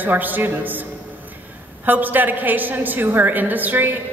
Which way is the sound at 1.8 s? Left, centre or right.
Right.